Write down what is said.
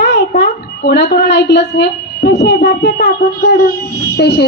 आहे का? कोणाकडून ऐकलंस हे? ते शेजारच्या काकूंकडून. ते.